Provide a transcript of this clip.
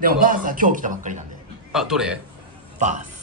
でもバースは今日来たばっかりなんで。あ、どれ？バース。